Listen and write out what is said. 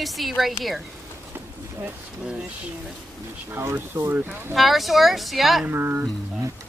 You see right here? Power source. Power source, yeah. Timer.